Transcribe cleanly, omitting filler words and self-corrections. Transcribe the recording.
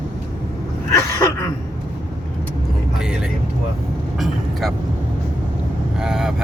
โอเคเลย เตรียมทัวร์ ครับ